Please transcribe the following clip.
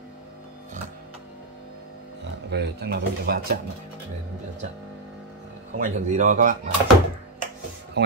Đó, về chắc là nó bị va chạm, về nó bị va chạm, không ảnh hưởng gì đâu các bạn. Không.